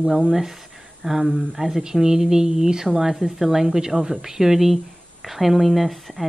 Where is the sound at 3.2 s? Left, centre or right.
Right.